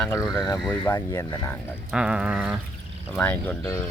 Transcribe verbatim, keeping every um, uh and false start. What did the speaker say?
நாங்கள் உடனே போய் வாங்கி அந்த நாங்கள் ஆ ஆ, ஆ. வாங்கி கொண்டு.